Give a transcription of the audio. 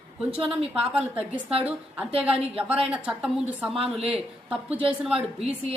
కొంచెమన్నా మీ పాపాలను తగ్గిస్తాడు. అంతేగాని ఎవరైనా చట్టం ముందు సమానులే. తప్పు చేసిన వాడు బీసీ.